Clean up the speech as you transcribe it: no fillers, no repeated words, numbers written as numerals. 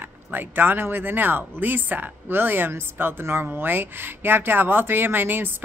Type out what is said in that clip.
like Donna with an L, Lisa Williams spelled the normal way. You have to have all three of my names spelled.